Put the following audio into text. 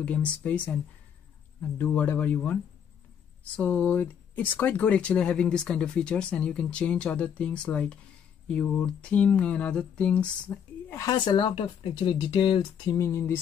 GameSpace and do whatever you want. So it's quite good actually having this kind of features, and you can change other things like your theme and other things. It has a lot of actually detailed theming in this.